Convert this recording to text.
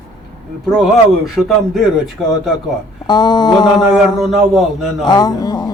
Прогавив, що там дирочка отака. Вона, мабуть, на вал не найде. Ага.